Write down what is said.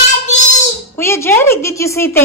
Kuya Jeric, did you say thank